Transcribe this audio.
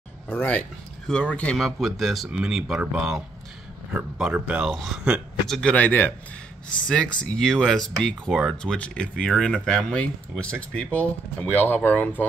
All right, whoever came up with this mini Butterball, or Butterbell, it's a good idea. 6 USB cords, which if you're in a family with 6 people and we all have our own phone,